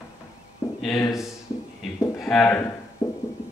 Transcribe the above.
is a pattern.